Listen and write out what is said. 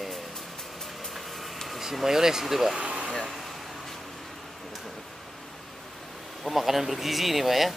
Isi mayones gitu, Pak. Ya. Oh, makanan bergizi nih, Pak ya.